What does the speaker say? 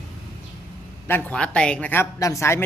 ด้านขวาแตกนะครับ ด้านซ้ายไม่